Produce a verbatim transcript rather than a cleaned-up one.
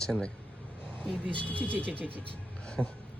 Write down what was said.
వచ్చింది. ఇది చి చి చి చి చి.